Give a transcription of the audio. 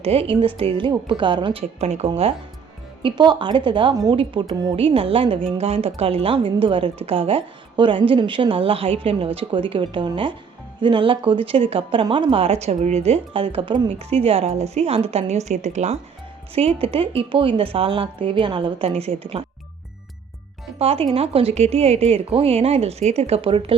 இந்த ஸ்டேஜ்லேயே உப்பு காரம் செக் பண்ணிக்கோங்க. இப்போது அடுத்ததாக மூடி போட்டு மூடி நல்லா இந்த வெங்காயம் தக்காளிலாம் வெந்து வர்றதுக்காக ஒரு 5 நிமிஷம் நல்லா ஹை ஃப்ளேமில் வச்சு கொதிக்க விட்டோடனே இது நல்லா கொதிச்சதுக்கப்புறமா நம்ம அரைச்ச விழுது, அதுக்கப்புறம் மிக்சி ஜார் அலசி அந்த தண்ணியும் சேர்த்துக்கலாம். சேர்த்துட்டு இப்போது இந்த சால்னாக்கு தேவையான அளவு தண்ணி சேர்த்துக்கலாம். பார்த்தீங்கன்னா கொஞ்சம் கெட்டியாயிட்டே இருக்கும். ஏன்னா இதில் சேர்த்துருக்க பொருட்கள்.